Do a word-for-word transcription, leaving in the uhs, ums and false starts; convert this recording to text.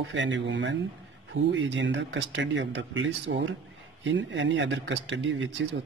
Of any woman who is in the custody of the police or in any other custody which is.